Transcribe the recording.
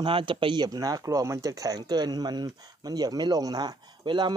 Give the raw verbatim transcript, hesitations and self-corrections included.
นะจะไปเหยียบนะกลัวมันจะแข็งเกินมันมันเหยียบไม่ลงนะฮะเวลา